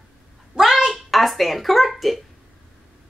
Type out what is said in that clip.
Right? I stand corrected.